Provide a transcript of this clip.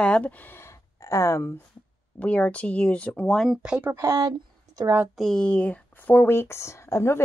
We are to use one paper pad throughout the 4 weeks of November.